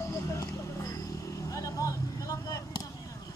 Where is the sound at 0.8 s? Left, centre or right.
Left.